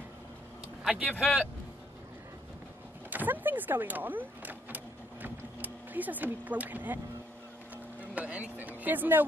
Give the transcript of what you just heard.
I give her... Something's going on. Please don't say we've broken it. We haven't done anything. There's no